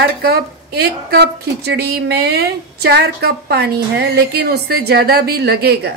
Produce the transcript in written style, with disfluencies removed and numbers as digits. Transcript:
4 cup, 1 cup खिचड़ी में 4 cup पानी है, लेकिन उससे ज़्यादा भी लगेगा।